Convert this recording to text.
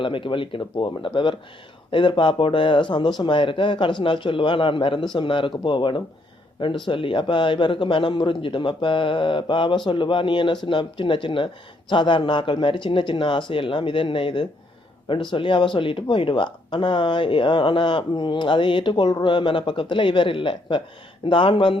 கிழமைக்கு வலிக்கிட்டு போவோம். அப்போ இவர் எதிர்பார்ப்போட சந்தோஷமாக இருக்க கடைசி நாள் சொல்லுவா, நான் மருந்து செமினாருக்கு போகணும் என்று சொல்லி. அப்போ இவருக்கு மனம் முறிஞ்சிடும். அப்போ பாவ சொல்லுவா, நீ என்ன சின்ன சின்ன சின்ன சாதாரண ஆக்கள் மாதிரி சின்ன சின்ன ஆசையெல்லாம் இது என்ன இது என்று சொல்லி அவள் சொல்லிட்டு போயிடுவா. ஆனால் அதை ஏற்றுக்கொள்கிற மனப்பக்கத்தில் இவர் இல்லை. இப்போ இந்த ஆண் வந்து.